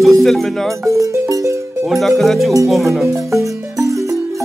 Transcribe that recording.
Cu sel mena. O na kaza cu ko mena.